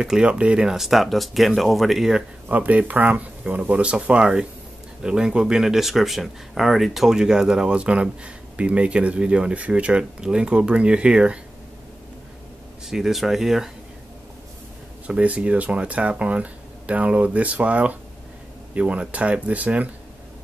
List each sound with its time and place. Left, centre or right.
0.0 s speech: centre
2.4 s speech: right
12.8 s speech: centre
15.0 s speech: right